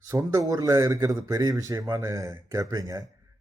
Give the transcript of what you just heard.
சொந்த ஊரில் இருக்கிறது பெரிய விஷயமானு கேட்பீங்க.